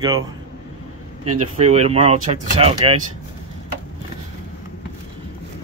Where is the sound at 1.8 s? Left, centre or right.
Centre.